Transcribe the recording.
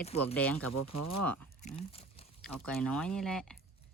ห็ดปวกแดงกับบ่พอ เอาไก่น้อยนี่แหละ